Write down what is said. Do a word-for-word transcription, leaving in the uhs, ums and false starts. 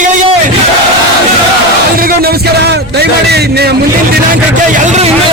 ಎಲ್ರಿಗೂ ನಮಸ್ಕಾರ. ದಯಮಾಡಿ ನಿ- ಮುಂದಿನ ದಿನಾಂಕಕ್ಕೆ ಎಲ್ಲರೂ.